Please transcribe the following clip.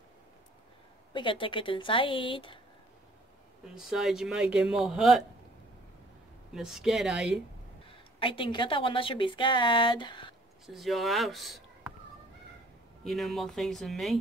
We can take it inside. Inside you might get more hurt. You're scared, are you? I think you're the one that should be scared. This is your house. You know more things than me.